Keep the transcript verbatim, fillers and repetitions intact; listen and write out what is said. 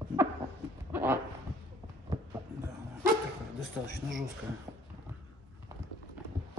Да, она такая достаточно жесткая.